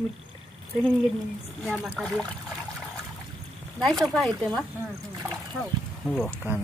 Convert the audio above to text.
ᱛᱮᱦᱮᱧ ᱜᱤᱧ ᱧᱟᱢ ᱟᱠᱟᱫᱮᱭᱟ᱾ ᱱᱟᱭ ᱥᱚᱯᱷᱟ ᱤᱛᱮ ᱢᱟ᱾ ᱦᱮᱸ, ᱦᱮᱸ, ᱦᱮᱸ᱾